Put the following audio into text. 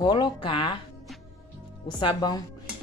Colocar o sabão.